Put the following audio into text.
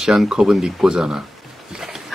컵은 니 거잖아.